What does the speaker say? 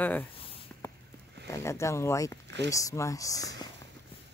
Talagang white Christmas.